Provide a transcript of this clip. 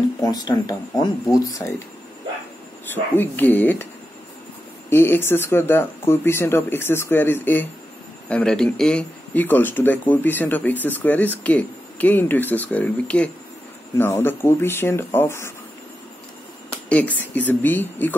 Constant term on both sides. So we get ax square, the coefficient of x square is a. I am writing a equals to the coefficient of x square is k. K into x square will be k. Now the coefficient of x is b equal.